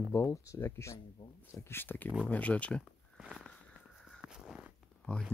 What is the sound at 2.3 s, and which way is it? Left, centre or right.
Speech, left.